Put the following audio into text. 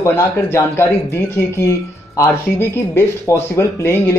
बनाकर जानकारी दी थी कि आरसीबी की best possible playing.